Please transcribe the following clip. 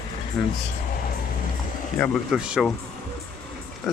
Więc jakby ktoś chciał.